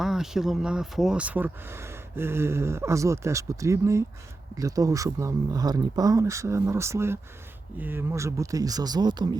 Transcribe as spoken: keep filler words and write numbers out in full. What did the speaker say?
Нахилом на фосфор. Е, Азот теж потрібний для того, щоб нам гарні пагони ще наросли. І може бути і з азотом,